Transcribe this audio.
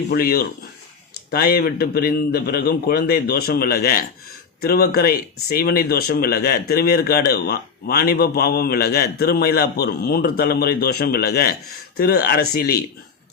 புலியூர் தாயை விட்டு பிரிந்த பிறகும் குழந்தை தோஷம் விலக, திருவக்கரை செய்வனை தோஷம் விலக, திருவேற்காடு வாணிப பாவம் விலக, திருமயிலாப்பூர் 3 தலைமுறை தோஷம் விலக, திரு அரசிலி.